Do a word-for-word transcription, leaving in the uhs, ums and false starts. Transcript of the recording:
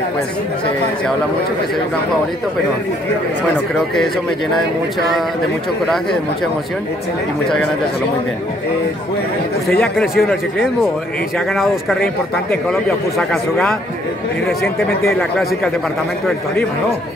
Pues se, se habla mucho que soy el gran favorito, pero bueno, creo que eso me llena de, mucha, de mucho coraje, de mucha emoción y muchas ganas de hacerlo muy bien. Usted ya creció en el ciclismo y se ha ganado dos carreras importantes en Colombia, Fusagasugá y recientemente la clásica del departamento del Tolima, ¿no?